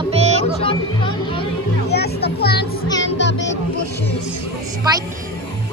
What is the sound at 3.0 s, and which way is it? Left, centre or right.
Music, left.